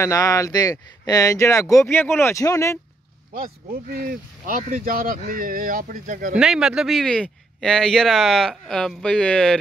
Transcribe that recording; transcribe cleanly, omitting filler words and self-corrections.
نال تے جیڑا گوپیاں کولوں اچھے ہونے؟ بس گوپی اپنی جا رکھنی ہے، اے اپنی جگہ۔ نہیں، مطلب یہ یارا، بھئی۔